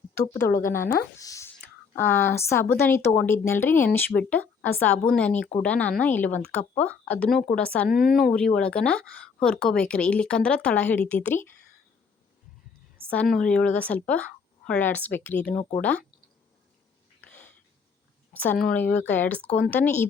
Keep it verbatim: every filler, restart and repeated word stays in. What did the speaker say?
ತುಪ್ಪದೊಳಗೆ ನಾನು ಸಾಬುದಾನಿ ತೊಗೊಂಡಿದ್ನಲ್ರಿ ನೆನೆಸ್ಬಿಟ್ಟು, ಆ ಸಾಬುದಾನಿ ಕೂಡ ನಾನು ಇಲ್ಲಿ ಒಂದು ಕಪ್ ಅದನ್ನು ಕೂಡ ಸಣ್ಣ ಉರಿ ಒಳಗನ ಹುರ್ಕೋಬೇಕ್ರಿ. ಇಲ್ಲಿಕಂದ್ರೆ ತಳ ಹಿಡಿತೈತ್ರಿ. ಸಣ್ಣ ಉರಿ ಒಳಗೆ ಸ್ವಲ್ಪ ಹೊಳ್ಳಾಡಿಸ್ಬೇಕ್ರಿ ಇದನ್ನು ಕೂಡ. ಸಣ್ಣ ಉರಿ ಕೈ ಆಡಿಸ್ಕೊಂತಾನೆ.